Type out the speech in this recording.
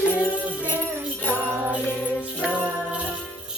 Children, God is love.